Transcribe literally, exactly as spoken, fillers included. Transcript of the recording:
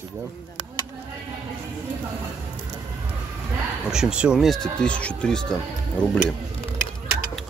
Да? В общем, все вместе тысяча триста рублей.